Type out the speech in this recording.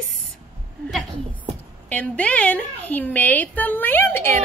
Duckies. And then he made the land